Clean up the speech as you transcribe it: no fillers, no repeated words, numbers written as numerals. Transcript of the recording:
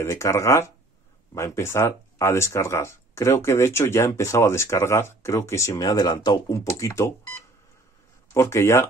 De cargar, va a empezar a descargar. Creo que de hecho ya ha empezado a descargar, creo que se me ha adelantado un poquito, porque ya